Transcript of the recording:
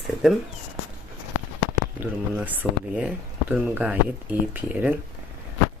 İstedim. Durumu nasıl diye. Durumu gayet iyi Pierre'in.